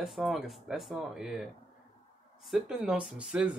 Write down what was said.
That song, yeah. Sipping on some scissor.